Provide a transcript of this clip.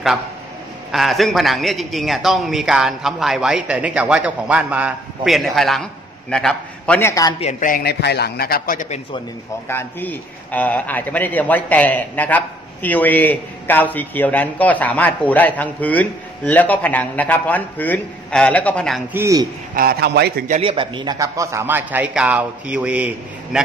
ครับ ซึ่งผนังเนี่ยจริงๆต้องมีการทำลายไว้ แต่เนื่องจากว่าเจ้าของบ้านมาเปลี่ยนในภายหลังนะครับ เพราะเนี่ยการเปลี่ยนแปลงในภายหลังนะครับ ก็จะเป็นส่วนหนึ่งของการที่ อาจจะไม่ได้เตรียมไว้แต่นะครับ TOA กาวสีเขียวนั้นก็สามารถปูได้ทั้งพื้นแล้วก็ผนังนะครับ เพราะฉะนั้นพื้นแล้วก็ผนังที่ทำไว้ถึงจะเรียบแบบนี้นะครับ ก็สามารถใช้กาว TOA นะ